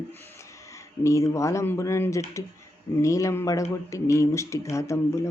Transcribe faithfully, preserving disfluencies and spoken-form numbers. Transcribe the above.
నీదు వాలంబునన్ జుట్టి నీలంబడగొట్టి నీ ముష్టి ఘాతంబుల.